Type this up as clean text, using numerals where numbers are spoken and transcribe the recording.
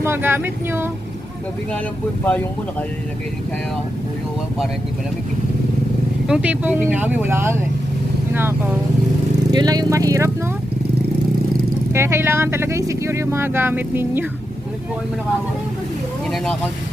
Mga gamit nyo. Gabi nga lang po yung payong ko, nakalagay lang sa ulo ko para hindi malamig eh. Yung tipong, Gising namin, wala ka na eh. Nako. Yun lang yung mahirap, no? Kaya kailangan talaga i-secure yung mga gamit ninyo. Ulit po kayo manakaw. Ninanakaw.